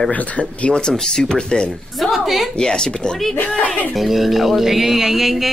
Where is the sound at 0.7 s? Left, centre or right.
Centre.